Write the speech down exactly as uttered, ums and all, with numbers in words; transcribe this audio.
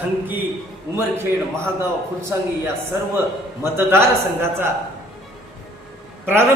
खनकी, उमरखेड, महागाव, फुलसावंगी या सर्व मतदारसंघाचा प्रारंभ.